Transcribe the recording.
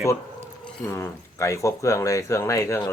ชุด ไก่ครบเครื่องเลยเครื่องในเครื่อง